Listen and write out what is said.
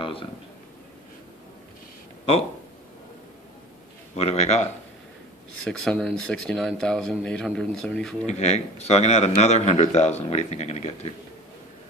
Oh, what have I got? 669,874. Okay, so I'm going to add another 100,000. What do you think I'm going to get to?